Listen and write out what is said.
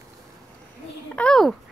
Oh.